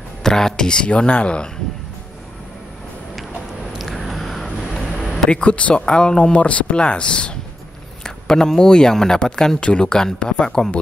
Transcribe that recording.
Tradisional. Berikut soal nomor 11. Penemu yang mendapatkan julukan Bapak Komputer.